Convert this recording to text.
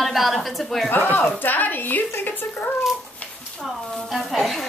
About if it's a boy or girl. Oh, Daddy, you think it's a girl? Okay.